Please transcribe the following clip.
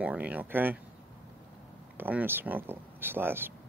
Morning, okay? But I'm gonna smoke this last.